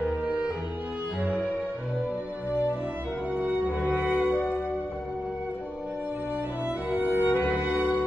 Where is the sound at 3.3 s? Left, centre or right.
Right.